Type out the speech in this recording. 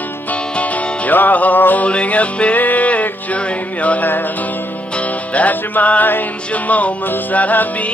You're holding a picture in your hand that reminds you moments that have been.